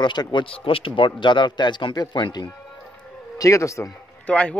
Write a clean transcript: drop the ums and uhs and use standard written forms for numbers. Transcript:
Cost बहुत ज़्यादा लगता है एज कम्पेयर पॉइंटिंग। ठीक है दोस्तों, तो I hope.